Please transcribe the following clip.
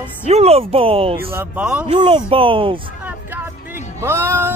You love balls. You love balls? You love balls. I've got big balls.